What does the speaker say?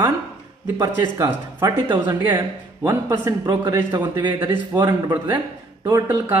On the purchase cost 40,000ಗೆ 1% brokerage ತಗೊಂತೀವಿ, that is 400 ಬರ್ತದೆ. Total cost.